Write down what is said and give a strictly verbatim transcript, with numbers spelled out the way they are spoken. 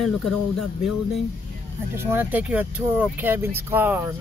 Look at all that building. I just want to take you a tour of Kevin's car.